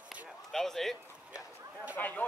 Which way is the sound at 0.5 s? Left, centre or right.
Centre.